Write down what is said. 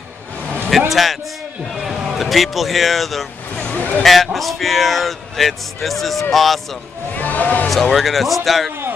Intense. The people here, the atmosphere, this is awesome. So we're gonna start.